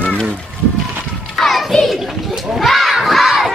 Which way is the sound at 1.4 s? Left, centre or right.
Centre.